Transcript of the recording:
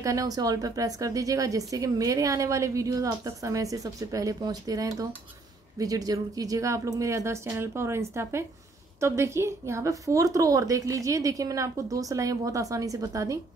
करना है उसे ऑल पे प्रेस कर दीजिएगा, जिससे कि मेरे आने वाले वीडियोस आप तक समय से सबसे पहले पहुंचते रहें। तो विजिट जरूर कीजिएगा आप लोग मेरे अदर्स चैनल पर और इंस्टा पे। तो अब देखिए यहाँ पे फोर्थ रो और देख लीजिए। देखिए मैंने आपको दो सिलाइयाँ बहुत आसानी से बता दी।